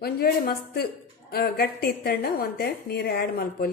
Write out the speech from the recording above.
ಒಂಜಿ ವೇಳೆ ಮಸ್ತ್ ಗಟ್ಟಿ ಇತ್ತಂಡ ಒಂತೆ ನೀರು ಆ್ಯಡ್ ಮಲ್ಪೊಲಿ.